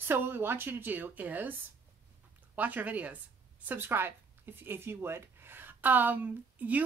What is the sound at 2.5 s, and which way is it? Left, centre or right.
Speech, right.